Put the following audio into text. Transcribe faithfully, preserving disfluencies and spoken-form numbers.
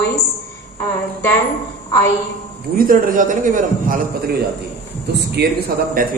Uh, then I बुरी तरह डर जाते हैं ना कई बार हम, हालत पतली हो जाती है, तो स्केयर के साथ आप डेथ।